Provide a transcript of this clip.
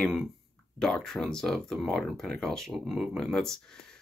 Doctrines of the modern Pentecostal movement. And that's